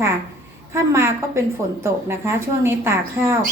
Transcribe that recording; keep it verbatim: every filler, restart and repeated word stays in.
ค่ะค่ำมาก็เป็นฝนตกนะคะ ช่วงนี้ตากข้าว